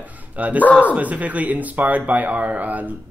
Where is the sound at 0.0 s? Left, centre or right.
Right.